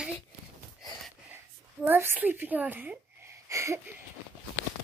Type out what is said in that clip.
I love sleeping on it.